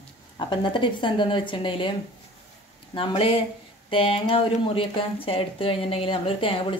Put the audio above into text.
അപ്പം ഇന്നത്തെ ടിപ്സ് എന്താണെന്ന് വെച്ചിട്ടുണ്ടെങ്കിൽ, നമ്മൾ തേങ്ങ ഒരു മുറിയൊക്കെ എടുത്തു കഴിഞ്ഞിട്ടുണ്ടെങ്കിൽ നമ്മളൊരു തേങ്ങ പൊളിച്ച്.